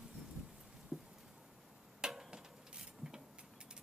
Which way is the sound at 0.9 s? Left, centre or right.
Centre.